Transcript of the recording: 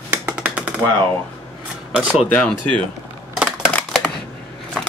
Wow. I slowed down too.